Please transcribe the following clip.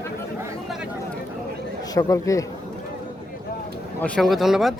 সকলকে অসংখ্য ধন্যবাদ।